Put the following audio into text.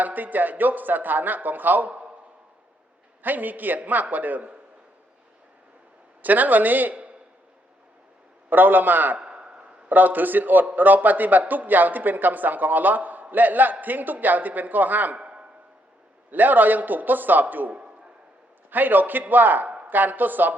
ที่จะยกสถานะของเขา ให้มีเกียรติมากกว่าเดิม ฉะนั้นวันนี้ เราละหมาด เราถือศีลอด เราปฏิบัติทุกอย่างที่เป็นคำสั่งของอัลลอฮ์และละทิ้งทุกอย่างที่เป็นข้อห้าม แล้วเรายังถูกทดสอบอยู่ ให้เราคิดว่าการทดสอบ